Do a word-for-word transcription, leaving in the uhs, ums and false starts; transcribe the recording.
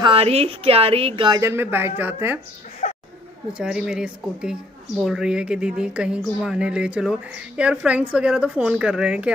हारी क्यारी गार्डन में बैठ जाते हैं। बेचारी मेरी स्कूटी बोल रही है कि दीदी कहीं घुमाने ले चलो। यार फ्रेंड्स वगैरह तो फ़ोन कर रहे हैं कि।